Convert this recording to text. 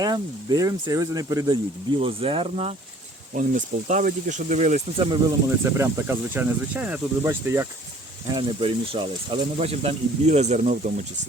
Дивимося, і ось вони передають. Білозерна. Вон ми з Полтави тільки що дивились. Ну, це ми виломили, це прям така звичайна-звичайна. Тут ви бачите, як гени перемішались. Але ми бачимо там і біле зерно в тому числі.